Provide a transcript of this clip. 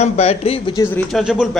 Battery, which is rechargeable.